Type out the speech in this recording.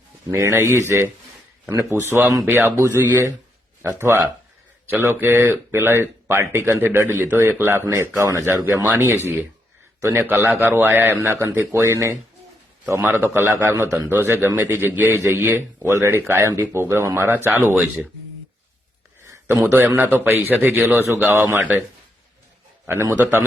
નિર્ણય એ છે, એમને પૂછવામાં બી આવવું જોઈએ અથવા ચલો કે પેલા પાર્ટી કંથી દંડ લીધો 1,51,000 રૂપિયા માનીએ છીએ, તો ને કલાકારો આયા એમના કંથી કોઈને, તો અમારો તો કલાકારનો ધંધો છે, ગમે તે જગ્યાએ જઈએ, ઓલરેડી કાયમ બી પ્રોગ્રામ અમારા ચાલુ હોય છે. તો હું તો એમના તો પૈસાથી જેલો છું ગાવા માટે અને હું તો તમે.